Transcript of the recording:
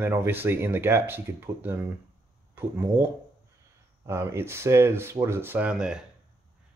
Then obviously in the gaps you could put more. It says, what does it say on there?